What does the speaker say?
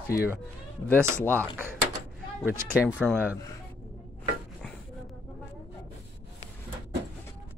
You this lock, which came from a